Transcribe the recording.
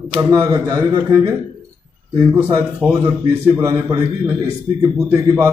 करना अगर जारी रखेंगे तो इनको शायद फौज और पीएससी बुलानी पड़ेगी, नहीं एसपी के बूते की बात।